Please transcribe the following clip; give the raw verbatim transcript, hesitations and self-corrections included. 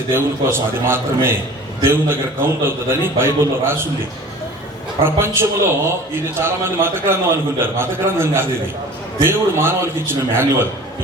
దేవుని కోసం అది మాత్రమే దేవుని దగ్గర కౌంట్ అవుతుందని బైబిల్లో రాసింది. ప్రపంచంలో ఇది చాలా మంది మత గ్రంథం అనుకుంటారు. మత గ్రంథం కాదు ఇది, దేవుడు మానవులకి ఇచ్చిన మాన్యువల్.